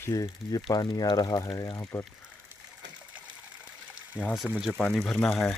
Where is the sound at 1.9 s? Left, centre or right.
Left.